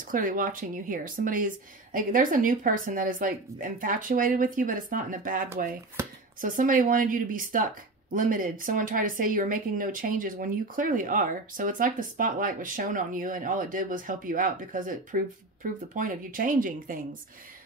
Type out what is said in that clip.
Clearly watching you here. Somebody's like, there's a new person that is like infatuated with you, but it's not in a bad way. So somebody wanted you to be stuck, limited. Someone tried to say you were making no changes when you clearly are. So it's like the spotlight was shown on you and all it did was help you out because it proved the point of you changing things.